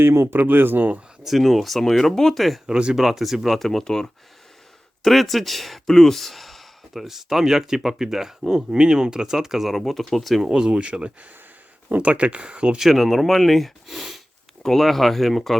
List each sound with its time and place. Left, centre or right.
0.0 s speech: right
0.3 s speech: right
1.2 s speech: centre
2.6 s speech: centre
2.9 s speech: centre
5.0 s speech: centre
10.5 s speech: centre
12.8 s speech: centre